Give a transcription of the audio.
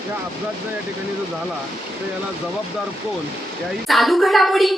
या अपघात जर या ठिकाणी जर झाला तर याला जबाबदार कोण याही चालू घडामोडी.